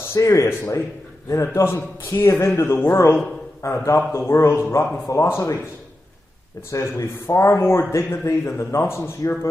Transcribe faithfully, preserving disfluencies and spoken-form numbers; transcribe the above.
Seriously, then it doesn't cave into the world and adopt the world's rotten philosophies. It says we've far more dignity than the nonsense you're